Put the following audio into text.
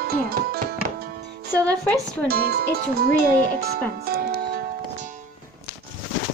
Yeah. So the first one is, it's really expensive.